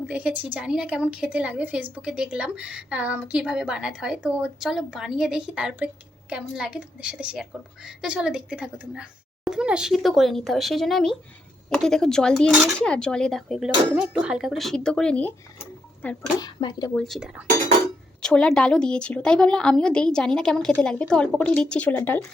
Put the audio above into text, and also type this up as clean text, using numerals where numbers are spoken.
দেখেছি, জানি না কেমন খেতে লাগবে, ফেসবুকে দেখলাম কীভাবে বানাতে হয়। তো চলো বানিয়ে দেখি, তারপরে কেমন লাগে তোমাদের সাথে শেয়ার করবো। তো চলো দেখতে থাকো তোমরা। প্রথমে না সিদ্ধ করে নিতে হবে, সেই জন্য আমি এতে দেখো জল দিয়ে নিয়েছি। আর জলে দেখো এগুলো প্রথমে একটু হালকা করে সিদ্ধ করে নিয়ে তারপরে বাকিটা বলছি, দাঁড়াও। ছোলার ডালও দিয়েছিল, তাই ভাবলাম আমিও দেই, জানি না কেমন খেতে লাগবে, তো অল্প করে দিচ্ছি ছোলার ডাল।